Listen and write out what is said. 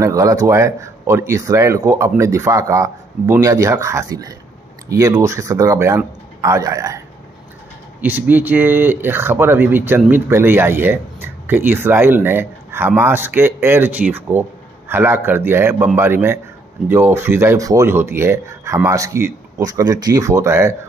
गलत हुआ है और इसराइल को अपने दिफा का बुनियादी हक हासिल है। ये रूस के सदर का बयान आज आया है। इस बीच एक ख़बर अभी भी चंद मिनट पहले ही आई है कि इसराइल ने हमास के एयर चीफ को हलाक कर दिया है बमबारी में। जो फ़िज़ाई फ़ौज होती है हमास की, उसका जो चीफ होता है।